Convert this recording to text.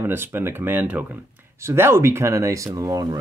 to spend a command token. So that would be kind of nice in the long run.